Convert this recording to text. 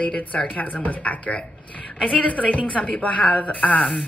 Sarcasm was accurate. I say this because I think some people have